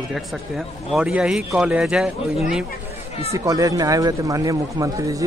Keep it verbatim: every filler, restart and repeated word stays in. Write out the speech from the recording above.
देख सकते हैं। और यही कॉलेज है, इन्हीं इसी कॉलेज में आए हुए थे माननीय मुख्यमंत्री जी।